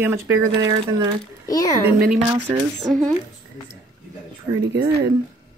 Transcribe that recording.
How much bigger they are than Minnie Mouse is? Mm-hmm. Pretty good.